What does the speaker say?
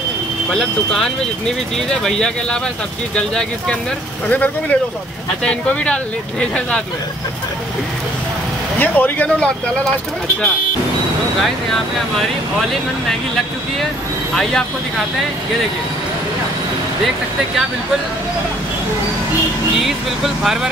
मतलब दुकान में जितनी भी चीज़ है भैया के अलावा सब चीज़ जल जाएगी इसके अंदर। अरे मेरे को भी ले जाओ साथ। अच्छा, इनको भी डाल ले जाए साथ में। ये ओरिगेनो डाला लास्ट में। अच्छा, तो गाइस यहाँ पे हमारी all in one Maggi लग चुकी है। आइए आपको दिखाते हैं। ये देखिए, देख सकते हैं क्या बिल्कुल चीज़ बिल्कुल भर भर।